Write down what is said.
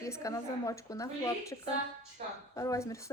Фліска на замочку на хлопчика. Розмір.